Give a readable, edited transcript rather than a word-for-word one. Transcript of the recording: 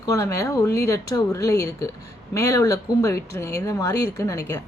கோணம் மேலே உள்ளீடற்ற உருளை இருக்குது. மேலே உள்ள கூம்பை விட்டுருங்க. இந்த மாதிரி இருக்குன்னு நினைக்கிறேன்.